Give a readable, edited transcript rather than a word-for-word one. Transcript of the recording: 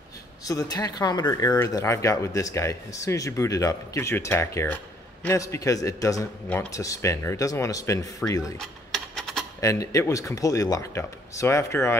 So the tachometer error that I've got with this guy, as soon as you boot it up, it gives you a tach error. And that's because it doesn't want to spin, or it doesn't want to spin freely. And it was completely locked up. So after I